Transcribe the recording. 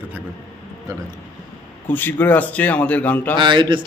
থাকবেন। টাটা। খুব শীঘ্রই আসছে আমাদের গানটা। হ্যাঁ, এটা।